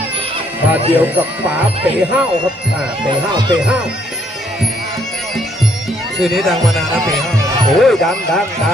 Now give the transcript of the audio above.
มาเดียวกับป๋าเป๋ห้าวครับเป๋ห้าวเป๋ห้าว ชื่อนี้ดังมานานนะเป๋ห้าว โอ้ยดังดังดัง